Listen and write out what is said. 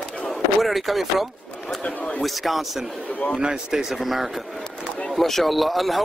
Where are you coming from? Wisconsin, United States of America. MashaAllah. And how